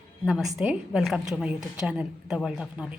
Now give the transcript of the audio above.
ನಮಸ್ತೆ, welcome to my YouTube channel, The World of Knowledge.